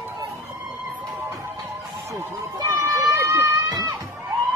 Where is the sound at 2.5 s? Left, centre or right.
Right.